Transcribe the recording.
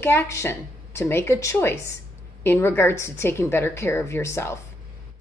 Action, to make a choice in regards to taking better care of yourself.